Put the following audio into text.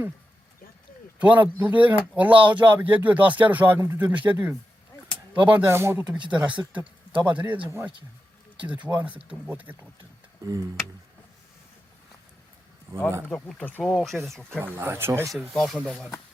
Sonra durdu derken Allah hoca abi gidiyor asker uşağım düdürmüş gidiyor. Tabancayı onu tutup iki tane sıktım. Tabanca ne edeceğim buna ki? İki de çuvaını sıktım. Botu gitti dedim. Abi burada kurt da çok şey de çok. Vallahi çok. Her şey tavşan da var.